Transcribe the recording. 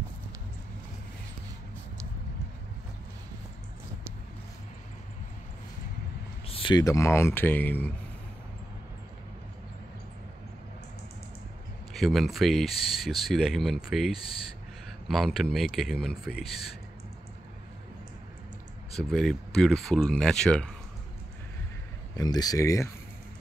See the mountain, human face. You see the human face. Mountain make a human face. It's a very beautiful nature in this area.